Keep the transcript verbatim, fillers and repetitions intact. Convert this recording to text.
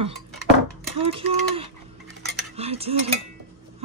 Okay, I did it.